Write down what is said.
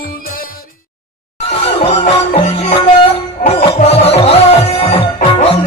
ರೂಪವಧಾರಿ.